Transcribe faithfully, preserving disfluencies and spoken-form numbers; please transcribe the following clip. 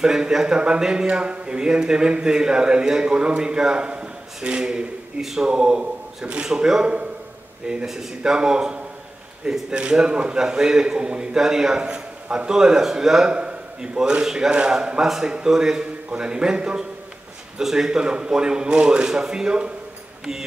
Frente a esta pandemia, evidentemente la realidad económica se hizo, se puso peor. Eh, necesitamos extender nuestras redes comunitarias a toda la ciudad y poder llegar a más sectores con alimentos. Entonces esto nos pone un nuevo desafío y